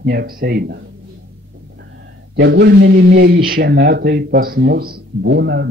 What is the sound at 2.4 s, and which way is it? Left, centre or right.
Speech, right.